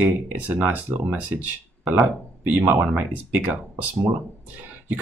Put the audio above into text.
It's a nice little message below, but you might want to make this bigger or smaller. You